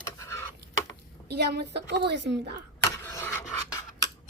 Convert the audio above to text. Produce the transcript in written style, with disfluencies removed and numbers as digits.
이제 한번 섞어보겠습니다.